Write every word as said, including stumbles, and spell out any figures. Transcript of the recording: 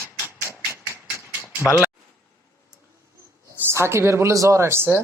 ভাল। সাকিবের বলে জ্বর আসছে।